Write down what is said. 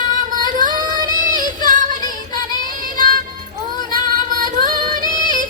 मधुनी सावली तनेला, उन्हामधुनी.